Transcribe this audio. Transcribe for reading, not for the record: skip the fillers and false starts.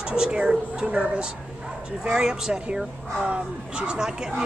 Too scared, too nervous. She's very upset here. She's not getting